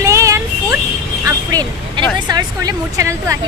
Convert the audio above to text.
Play and food Afrin এনেকৈ search কৰিলে মোৰ চেনেলটো আহিব।